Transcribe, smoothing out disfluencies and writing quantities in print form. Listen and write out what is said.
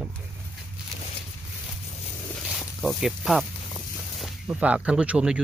ก็เก็บภาพ มาฝากท่านผู้ชมใน